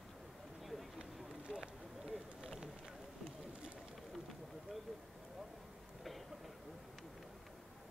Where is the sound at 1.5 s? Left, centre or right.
Centre.